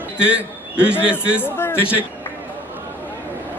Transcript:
Ücretsiz. Teşekkür.